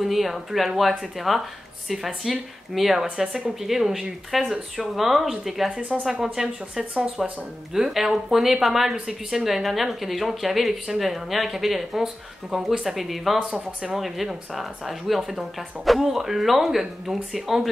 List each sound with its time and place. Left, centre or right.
0.0 s speech: centre
13.4 s speech: right
13.9 s speech: centre